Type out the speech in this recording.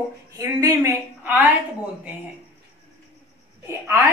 हिंदी में आयत बोलते हैं। आयत।